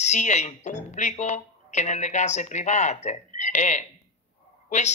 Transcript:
Sia in pubblico che nelle case private. E questi